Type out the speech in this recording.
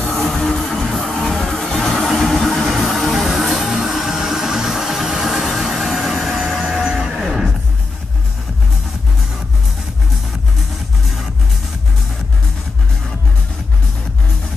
(no speech)